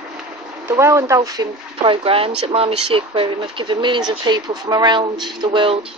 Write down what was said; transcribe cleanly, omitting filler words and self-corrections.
The whale and dolphin programs at Miami Seaquarium have given millions of people from around the world